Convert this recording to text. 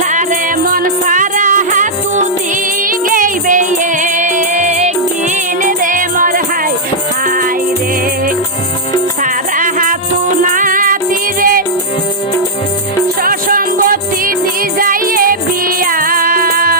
রে মন সারা হাতু দি গেইবে গিন রে মর হাই হাই রে। সারা হাতু নাতি রে শশনবতী দি যাইয়ে বিয়া।